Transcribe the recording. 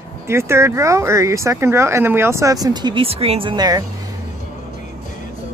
Your third row or your second row, and then we also have some TV screens in there.